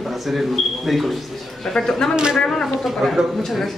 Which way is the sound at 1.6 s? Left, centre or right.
Centre.